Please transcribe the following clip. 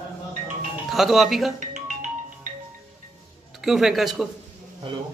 था तो आप ही का, तो क्यों फेंका इसको? हेलो।